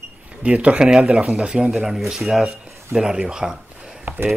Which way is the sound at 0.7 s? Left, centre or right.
Centre.